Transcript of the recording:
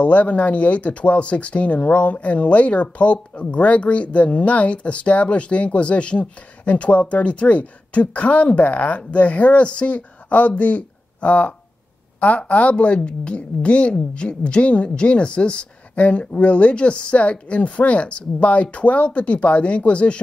1198 to 1216 in Rome, and later Pope Gregory IX established the Inquisition in 1233 to combat the heresy of the Albigenses and religious sect in France. By 1255, the Inquisition